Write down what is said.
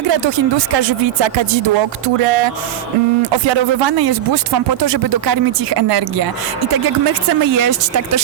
To hinduska żywica, kadzidło, które ofiarowywane jest bóstwom po to, żeby dokarmić ich energię. I tak jak my chcemy jeść, tak też